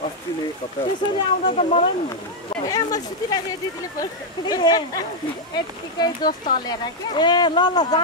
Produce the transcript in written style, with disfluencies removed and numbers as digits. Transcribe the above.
त्यसरी आउँदा त मलाई नि यत्तिकै जोस चलेर क्या। ए ल ल।